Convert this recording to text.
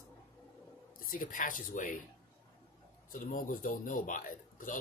The secret passageway. So the Mongols don't know about it, because